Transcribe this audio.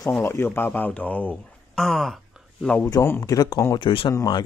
放落呢個包包度。啊，漏咗唔記得講我最新買。